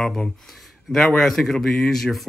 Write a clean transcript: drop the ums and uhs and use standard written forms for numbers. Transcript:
Problem. And that way I think it'll be easier for